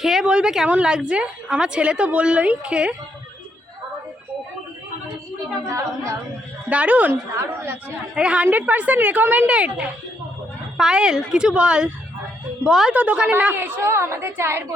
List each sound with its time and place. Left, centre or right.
0.0 s a sound: centre
0.7 s a woman's voice: centre
6.7 s a woman's voice: centre
7.3 s speech: right
8.1 s a woman's voice: centre
12.9 s a woman's voice: centre